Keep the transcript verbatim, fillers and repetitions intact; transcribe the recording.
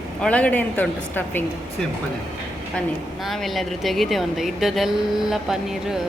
ಒಳಗಡೆ ಎಂತ ಉಂಟು ಸ್ಟಫಿಂಗ್? ಸೇಮ್ ಪನ್ನೀರ್. ಪನ್ನೀರ್. ನಾವೆಲ್ಲಾದ್ರೂ ತೆಗಿತೇವಂತ ಇದ್ದದೆಲ್ಲ ಪನ್ನೀರ್.